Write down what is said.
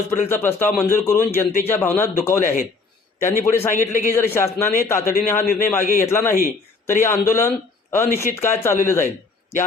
हॉस्पिटलचा प्रस्ताव मंजूर करून जनतेच्या भावना दुखावल्या आहेत. त्यांनी पुढे सांगितले की जर शासनाने तातडीने हा निर्णय मागे घेतला नाही तर हे आंदोलन अनिश्चित काळ चालवले जाईल. या.